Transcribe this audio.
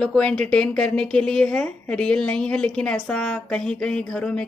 लोग को एंटरटेन करने के लिए है, रियल नहीं है, लेकिन ऐसा कहीं कहीं घरों में।